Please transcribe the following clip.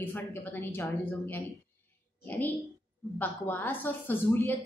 Refund के पता नहीं चार्जेस होंगे, यानी बकवास और फजूलियत।